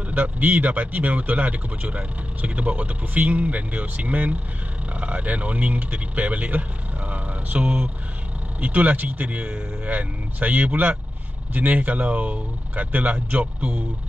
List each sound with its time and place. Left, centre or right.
0.1 s speech: right